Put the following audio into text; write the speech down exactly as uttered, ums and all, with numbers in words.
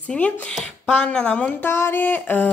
Panna da montare. Eh,